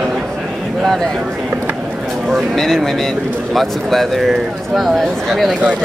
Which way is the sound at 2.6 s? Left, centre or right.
Centre.